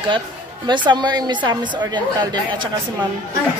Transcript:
But somewhere in Misamis Oriental din. At saka si Ma'am.